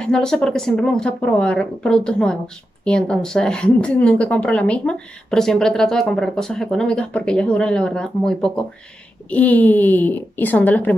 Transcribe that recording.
No lo sé porque siempre me gusta probar productos nuevos y entonces nunca compro la misma, pero siempre trato de comprar cosas económicas porque ellas duran, la verdad, muy poco y son de los primeros.